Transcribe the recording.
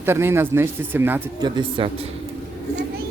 Терний на знижці 17,50.